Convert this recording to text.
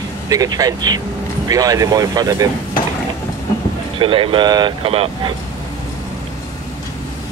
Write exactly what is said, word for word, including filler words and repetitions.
Dig a trench behind him or in front of him to let him uh, come out.